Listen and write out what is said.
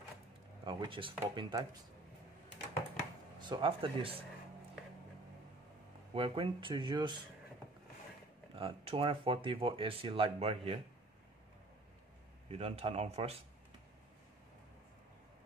which is 4-pin types. So after this, we're going to use 240 volt AC light bulb here. You don't turn on first.